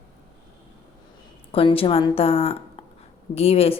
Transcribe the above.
కొంచెం అంతా గీ వేసి.